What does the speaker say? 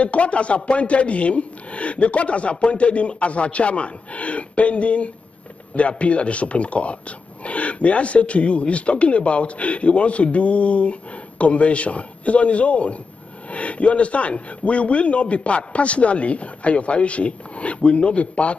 The court has appointed him. The court has appointed him as our chairman, pending the appeal at the Supreme Court. May I say to you, he's talking about he wants to do convention. He's on his own. You understand? We will not be part, personally, Ayo Fayose will not be part.